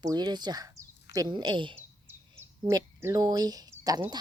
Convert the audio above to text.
ปุ๋ยเลยจ้ะเป็น เม็ดโรยกัน